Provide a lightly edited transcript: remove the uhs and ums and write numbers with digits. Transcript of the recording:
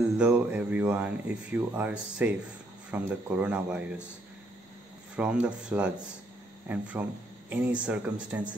Hello everyone, if you are safe from the coronavirus, from the floods, and from any circumstances.